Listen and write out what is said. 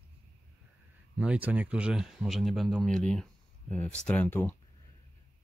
No i co niektórzy może nie będą mieli wstrętu.